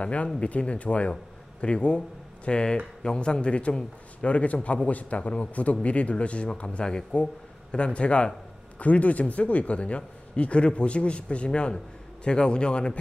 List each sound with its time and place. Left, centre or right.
0.0 s speech: left